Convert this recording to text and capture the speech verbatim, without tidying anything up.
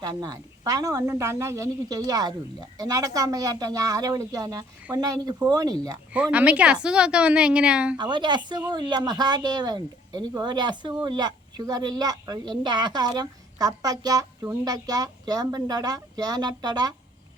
തന്നാൽ മതി. പണം ഒന്നും തന്നാൽ എനിക്ക് ചെയ്യാൻ ആരുമില്ല. നടക്കാൻ വയ്യാത്ത ഞാൻ ആരെ വിളിക്കാനാ? ഒന്നാ എനിക്ക് ഫോണില്ല. ഫോൺ അമ്മയ്ക്ക് അസുഖമൊക്കെ വന്നാ എങ്ങനെയാ? ഒരസുഖവും ഇല്ല, മഹാദേവുണ്ട്. എനിക്ക് ഒരസുഖവും ഇല്ല, ഷുഗറില്ല. എന്റെ ആഹാരം കപ്പയ്ക്ക, ചുണ്ടയ്ക്ക, ചേമ്പും തൊട, ചേനത്തട.